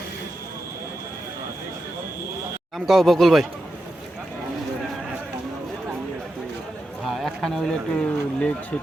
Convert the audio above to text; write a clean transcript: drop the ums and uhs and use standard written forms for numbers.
দাম কাও বকুল ভাই? হ্যাঁ, একখানে হইলে একটু লেট।